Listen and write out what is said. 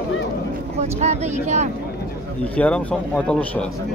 Qo'chqorda 2,5. 2,5 so'm aytilishi.